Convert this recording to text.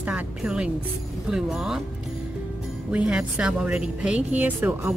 Start peeling glue off. We have some already paint here, so I